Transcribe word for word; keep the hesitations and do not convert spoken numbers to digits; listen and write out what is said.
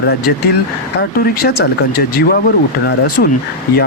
राज्यातील ऑटोरिक्षा चालकांच्या जीवावर उठणार असून या.